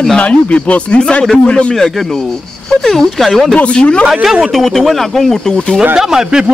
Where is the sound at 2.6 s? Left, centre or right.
Centre.